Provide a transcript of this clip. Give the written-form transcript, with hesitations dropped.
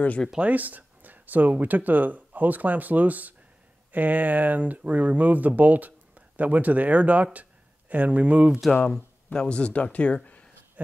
Is replaced. So we took the hose clamps loose and we removed the bolt that went to the air duct and removed, that was this duct here.